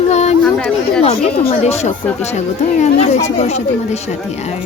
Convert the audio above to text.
নতুন একটি ব্লগে তোমাদের সকলকে স্বাগত। আর আমি রয়েছি বর্ষা তোমাদের সাথে। আর